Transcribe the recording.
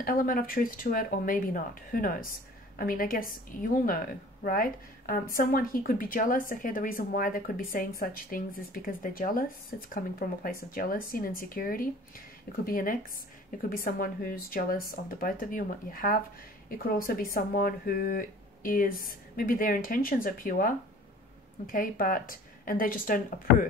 Element of truth to it, or maybe not. Who knows? I mean, I guess you'll know, right? Someone he could be jealous, okay? The reason why they could be saying such things is because they're jealous. It's coming from a place of jealousy and insecurity. It could be an ex. It could be someone who's jealous of the both of you and what you have. It could also be someone who is, maybe their intentions are pure, okay, and they just don't approve.